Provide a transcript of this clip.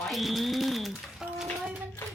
อืม โอ้ยมัน